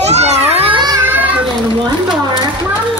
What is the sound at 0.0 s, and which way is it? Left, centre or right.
Children playing, right.